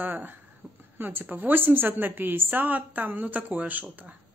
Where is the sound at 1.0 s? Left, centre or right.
Right.